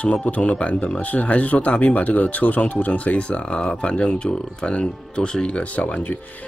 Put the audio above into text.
什么不同的版本吗？还是说大兵把这个车窗涂成黑色啊？反正都是一个小玩具。